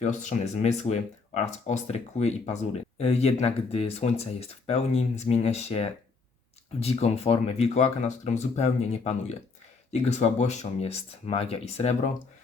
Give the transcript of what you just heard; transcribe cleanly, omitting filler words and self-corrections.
Wyostrzone zmysły oraz ostre kły i pazury. Jednak gdy słońce jest w pełni, zmienia się w dziką formę wilkołaka, nad którą zupełnie nie panuje. Jego słabością jest magia i srebro.